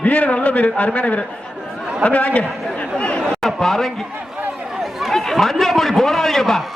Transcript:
வீரர் நல்ல வீரர், அருமையான வீரர். தம்பி வாங்க. பரங்கி மஞ்சள் பொடி போடாதீங்கப்பா.